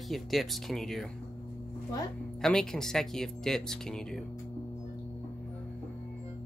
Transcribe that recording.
Dips can you do? What? How many consecutive dips can you do?